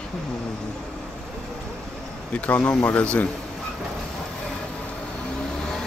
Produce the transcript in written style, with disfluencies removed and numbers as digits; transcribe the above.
Эконом магазин.